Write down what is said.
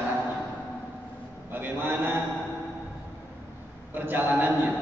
Bagaimana perjalanannya.